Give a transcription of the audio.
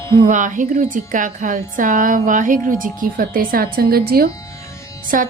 वाहिगुरू जी का खालसा, वाहिगुरू जी की फतेह। साध संगत जियो। साध।